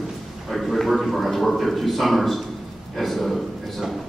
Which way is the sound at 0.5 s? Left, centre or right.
Centre.